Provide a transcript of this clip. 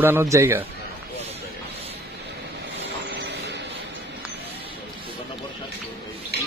পোড়ানোর জায়গা।